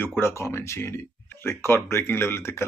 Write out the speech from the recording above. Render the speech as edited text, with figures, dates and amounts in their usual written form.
కూడా కామెంట్ చేయండి. Record breaking level అయితే.